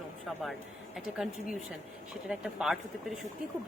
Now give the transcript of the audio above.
সবার একটা কন্ট্রিবিউশন, সেটার একটা পার্ট হতে পেরে সত্যি খুব।